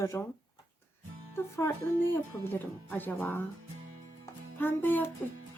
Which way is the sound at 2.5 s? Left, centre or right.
Centre.